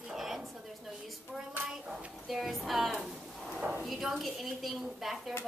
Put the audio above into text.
The end, so there's no use for a light. You don't get anything back there.